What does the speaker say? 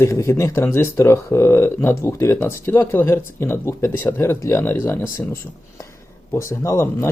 Вихідних транзисторах на 2 19,2 кГц і на 2 50 Гц для нарізання синусу. По сигналам.